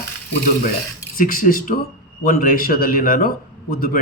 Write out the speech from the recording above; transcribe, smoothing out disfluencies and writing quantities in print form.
ಉದ್ದಿನಬೇಳೆ 6:1 ರೇಷಿಯೋದಲ್ಲಿ ನಾನು ಉದ್ದುಬೇಳೆ.